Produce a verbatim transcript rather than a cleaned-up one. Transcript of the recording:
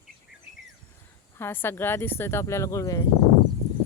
हा सगळा दिसतोय तो आपल्याला गुळवेल.